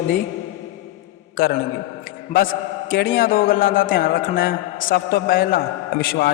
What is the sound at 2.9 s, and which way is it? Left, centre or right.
A man's voice, left.